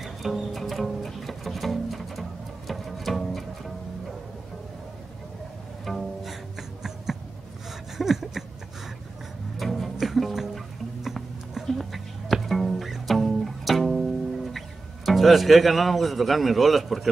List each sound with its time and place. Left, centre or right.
0.0 s music: centre
5.9 s pizzicato: centre
8.0 s a sound: centre
9.6 s music: centre
15.0 s speech: centre